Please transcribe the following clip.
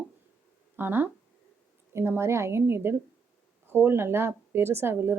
ஆனால் இந்த மாதிரி iron needle whole நல்லா பெருசாக விழுற.